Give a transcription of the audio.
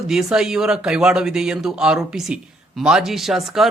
ದೇಸಾಯಿಯವರ ಕೈವಾಡವಿದೆ ಎಂದು ಆರೋಪಿಸಿ ಮಾಜಿ ಶಾಸಕ.